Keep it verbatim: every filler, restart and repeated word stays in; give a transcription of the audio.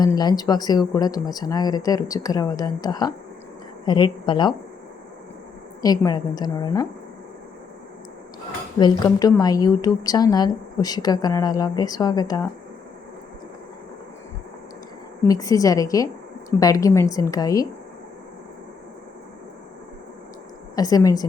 ಒಂದು ಲಂಚ್ ಬಾಕ್ಸಿಗೂ ಕೂಡ ತುಂಬ ಚೆನ್ನಾಗಿರುತ್ತೆ. ರುಚಿಕರವಾದಂತಹ ರೆಡ್ ಪಲಾವ್ ಹೇಗೆ ಮಾಡೋದಂತ ನೋಡೋಣ. Welcome to my YouTube channel Ushika Kannada ವ್ಲಾಗ್ಗೆ ಸ್ವಾಗತ. ಮಿಕ್ಸಿ ಜಾರಿಗೆ ಬ್ಯಾಡಗಿ ಮೆಣಸಿನ್ಕಾಯಿ, ಹಸಿಮೆಣಸಿನ.